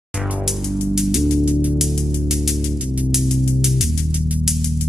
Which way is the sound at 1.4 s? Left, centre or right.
Right.